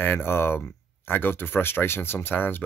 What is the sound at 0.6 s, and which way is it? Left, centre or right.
Speech, left.